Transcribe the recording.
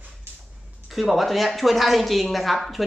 คือบอกว่าตัวเนี้ยช่วยได้จริงๆนะครับช่วย